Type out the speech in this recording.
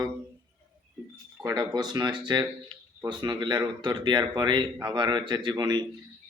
কটা প্রশ্ন এসছে, প্রশ্নগুলোর উত্তর দেওয়ার পরেই আবার হচ্ছে জীবনী।